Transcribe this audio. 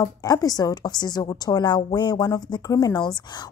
Episode of Sizokuthola, where one of the criminals